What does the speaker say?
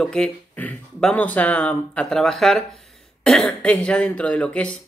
Lo que vamos a trabajar es ya dentro de lo que es.